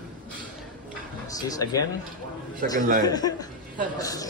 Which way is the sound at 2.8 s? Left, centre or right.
Right.